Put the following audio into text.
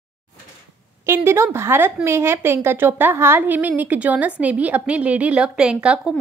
इन दिनों भारत में है प्रियंका चोपड़ा। हाल ही में निक जोनस ने भी अपनी लेडी लव प्रियंका को।